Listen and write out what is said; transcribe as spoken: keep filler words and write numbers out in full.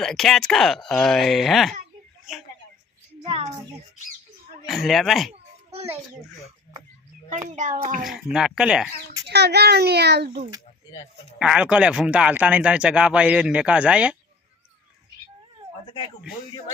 ખેંચ કે અય હે લે ભાઈ. નાક લે. હાલ કો લે, ફૂમતા હાલતા નહીં તમે ચગા પાઈ રહ્યો મેકા જાય.